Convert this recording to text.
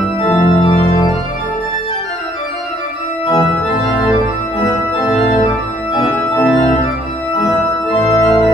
(no speech)